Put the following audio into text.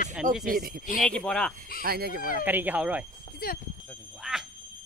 And this is ine ki bora. Ine ki bora. Karigi haoroi. Wah.